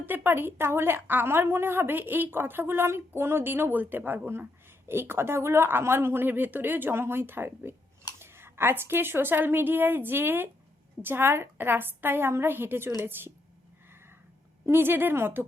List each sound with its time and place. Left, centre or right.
0.0 s a woman's voice: right
14.7 s a woman's voice: right